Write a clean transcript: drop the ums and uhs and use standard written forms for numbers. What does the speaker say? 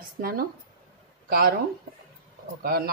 వేస్తున్నాను. కారం ఒక